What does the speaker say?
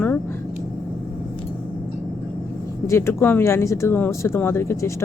যেটুকু আমি জানি সেটা অবশ্যই তোমাদেরকে চেষ্টা।